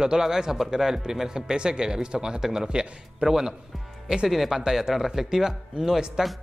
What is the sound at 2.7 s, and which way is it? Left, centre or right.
Speech, right.